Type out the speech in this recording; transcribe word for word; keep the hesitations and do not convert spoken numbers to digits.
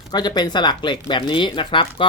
ก็จะเป็นสลักเหล็กแบบนี้นะครับก็